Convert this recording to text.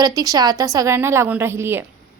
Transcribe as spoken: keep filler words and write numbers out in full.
प्रतीक्षा आता सगळ्यांना लागून राहिली आहे.